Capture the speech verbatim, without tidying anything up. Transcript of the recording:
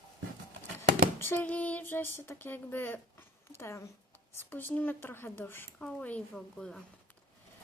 Czyli, że się tak jakby ten spóźnimy trochę do szkoły i w ogóle.